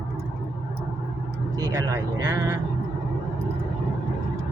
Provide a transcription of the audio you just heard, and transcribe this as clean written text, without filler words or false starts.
ที่อร่อยอยู่นะ